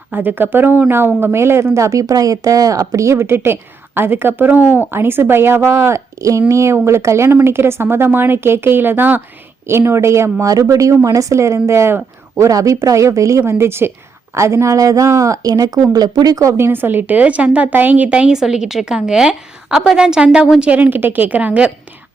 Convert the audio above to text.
அதுக்கப்புறம் நான் உங்கள் மேலே இருந்த அபிப்பிராயத்தை அப்படியே விட்டுட்டேன். அதுக்கப்புறம் அனிசு பையாவா என்னைய உங்களுக்கு கல்யாணம் பண்ணிக்கிற சம்மதமான கேட்கையில தான் என்னுடைய மறுபடியும் மனசில் இருந்த ஒரு அபிப்பிராயம் வெளியே வந்துச்சு. அதனால தான் எனக்கு உங்களை பிடிக்கும் அப்படின்னு சொல்லிட்டு சந்தா தயங்கி தயங்கி சொல்லிக்கிட்டு இருக்காங்க. அப்போ தான் சந்தாவும் சேரன் கிட்ட கேட்குறாங்க.